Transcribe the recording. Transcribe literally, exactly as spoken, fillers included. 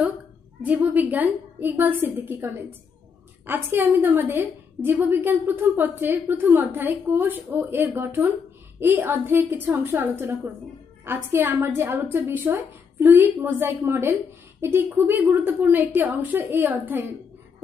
জীববিজ্ঞান, ইকবাল সিদ্দিকী কলেজ। আজকে আমি তোমাদের জীববিজ্ঞান প্রথম পত্রের প্রথম অধ্যায় কোষ ও এর গঠন, এই অধ্যায়ের কিছু অংশ আলোচনা করব। আজকে আমার যে আলোচ্য বিষয় fluid mosaic model, এটি খুবই গুরুত্বপূর্ণ একটি অংশ এই অধ্যায়ের।